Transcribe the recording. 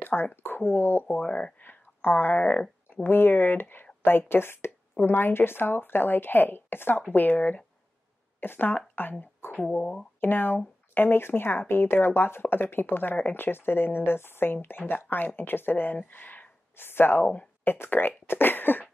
aren't cool or are weird. Like, just remind yourself that, like, hey, it's not weird. It's not uncool, you know? It makes me happy. There are lots of other people that are interested in the same thing that I'm interested in. So it's great.